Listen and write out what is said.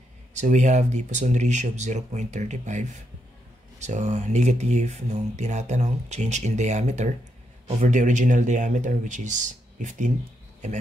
So we have the Poisson ratio of 0.35. So negative nung tinatanong, change in diameter over the original diameter, which is 15 mm.